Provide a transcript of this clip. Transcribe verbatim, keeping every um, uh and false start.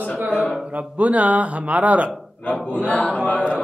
रब्बुना हमारा रब। रब्बुना हमारा।